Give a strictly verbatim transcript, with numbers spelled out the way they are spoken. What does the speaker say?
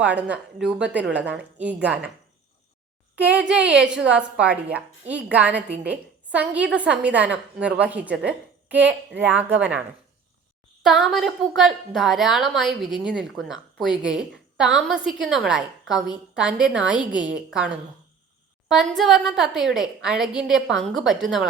പാടുന്ന രൂപത്തിലുള്ളതാണ് ഈ ഗാനം. കെ ജെ യേശുദാസ് പാടിയ ഈ ഗാനത്തിന്റെ സംഗീത സംവിധാനം നിർവഹിച്ചത് കെ രാഘവനാണ്. താമരപ്പൂക്കൾ ധാരാളമായി വിരിഞ്ഞു നിൽക്കുന്ന പൊയ്കയിൽ താമസിക്കുന്നവളായി കവി തന്റെ നായികയെ കാണുന്നു. പഞ്ചവർണ്ണ തത്തയുടെ അഴകിന്റെ പങ്ക് പറ്റുന്നവളാണ്.